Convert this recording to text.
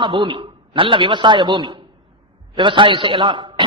பூமி, நல்ல விவசாய பூமி, விவசாயம் செய்யலாம்.